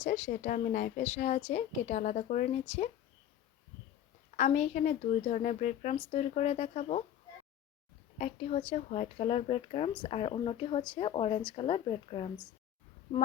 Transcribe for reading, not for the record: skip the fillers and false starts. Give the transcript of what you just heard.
সেটা আমি নাইফের সাহায্যে কেটে আলাদা করে নিচ্ছি। আমি এখানে দুই ধরনের ব্রেড ক্রামস তৈরি করে দেখাবো। একটি হচ্ছে white colour bread crumbs আর অন্যটি হচ্ছে orange colour bread crumbs.